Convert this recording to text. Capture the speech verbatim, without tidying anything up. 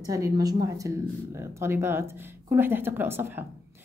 بالتالي مجموعة الطالبات كل واحدة حتقرأ صفحة.